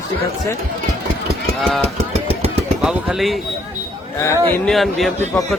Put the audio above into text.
খাচ্ছে। বাবুখালী ইউনিয়ন বিএনপির পক্ষ।